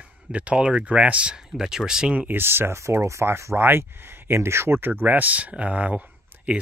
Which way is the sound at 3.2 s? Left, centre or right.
Right.